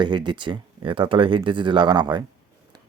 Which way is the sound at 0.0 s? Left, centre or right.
Centre.